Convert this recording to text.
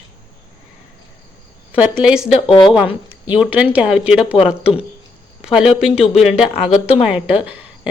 Fertilised ovum uterine ക്യാവിറ്റിയുടെ പുറത്തും fallopian ട്യൂബുകളുടെ അകത്തുമായിട്ട്.